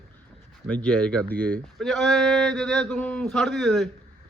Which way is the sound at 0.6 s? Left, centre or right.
Centre.